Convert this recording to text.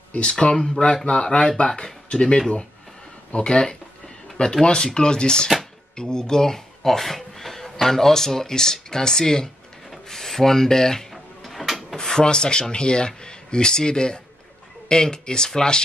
It's come right now, right back to the middle. Okay, but once you close this, it will go off. And also, you can see from the front section here, you see the ink is flashing.